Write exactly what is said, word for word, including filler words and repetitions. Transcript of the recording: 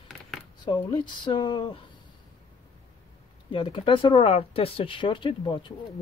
So let's uh, yeah, the capacitor are tested shorted, but.